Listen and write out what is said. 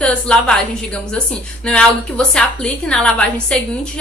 Lavagens, digamos assim. Não é algo que você aplique na lavagem seguinte.